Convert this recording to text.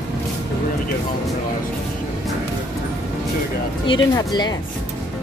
We're gonna get home and realize, shit, should have got You don't have less.